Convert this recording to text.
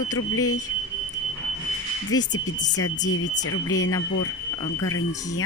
Рублей. 259 рублей набор Гарнье.